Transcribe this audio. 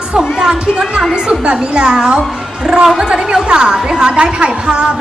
สงกรานต์ที่งดงามที่สุดแบบนี้แล้ว เราก็จะได้มีโอกาสนะคะได้ถ่ายภาพ